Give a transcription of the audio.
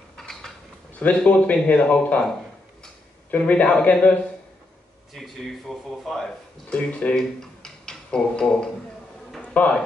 So this board's been here the whole time. Do you want to read it out again, Lewis? 22445. 22445.